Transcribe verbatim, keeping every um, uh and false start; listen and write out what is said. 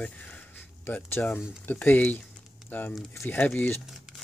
But um, the P E, um, if you have used